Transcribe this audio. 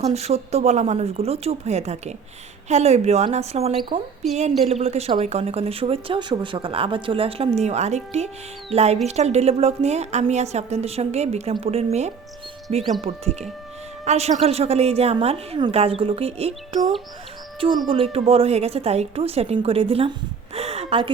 তখন সত্য বলা মানুষগুলো চুপ হয়ে থাকে। হ্যালো এভরিওয়ান, আসসালামু আলাইকুম। পিএন ডেলি ব্লগে সবাইকে অনেক অনেক শুভেচ্ছা ও শুভ সকাল। আবার চলে আসলাম নিউ আরেকটি lifestyle daily blog নিয়ে। আমি আছি আপনাদের সঙ্গে বিক্রমপুরের মেয়ে, বিক্রমপুর থেকে। আর সকাল সকালে এই যে আমার গাছগুলোকে একটু চুলগুলো একটু বড় হয়ে গেছে, তাই একটু সেটিং করে দিলাম। আর।